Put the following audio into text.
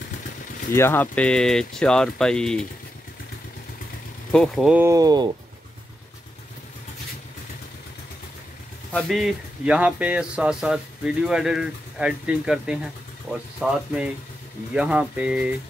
यहाँ पे चारपाई, हो हो। अभी यहाँ पे साथ साथ वीडियो एडिटिंग करते हैं और साथ में यहाँ पे।